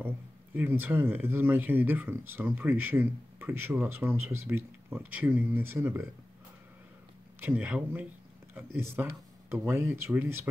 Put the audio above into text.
Even turning it, it doesn't make any difference, and I'm pretty sure that's when I'm supposed to be like tuning this in a bit. Can you help me? Is that the way it's really supposed